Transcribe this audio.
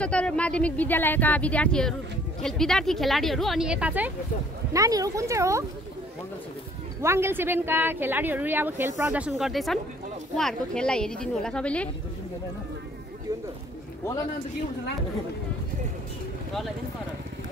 उच्चतर माध्यमिक विद्यालयका विद्यार्थी खेलाडीहरू। अनि यता चाहिँ नानीहरू कुन चाहिँ हो? वाङ्गेल सेभेनका खेलाडीहरूले अब खेल प्रदर्शन गर्दैछन्। उहाँहरूको खेललाई हेरिदिनु होला सबैले।